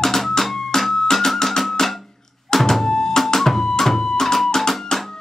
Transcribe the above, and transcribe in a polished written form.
(no speech)